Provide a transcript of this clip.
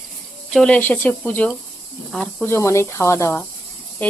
চলে এসেছে পুজো, আর পুজো মানেই খাওয়া দাওয়া। এই।